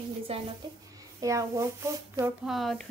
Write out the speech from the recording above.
ডিজাইনতে। এয়া ৱৰ্কবোৰ পিয়'ৰ।